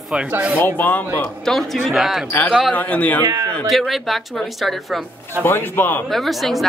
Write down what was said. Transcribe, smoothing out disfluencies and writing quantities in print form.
Mo Bamba. Don't do that. Astronaut in the ocean. Get right back to where we started from. SpongeBob. Whoever sings that.